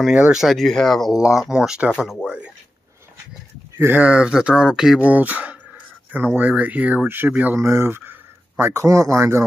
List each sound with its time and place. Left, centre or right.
0.1 s speech: centre
3.7 s speech: right
4.0 s speech: centre
5.0 s speech: centre
7.5 s speech: right
8.8 s speech: right